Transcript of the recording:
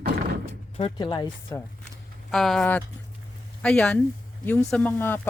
Fertilizer. At ayan, yung sa mga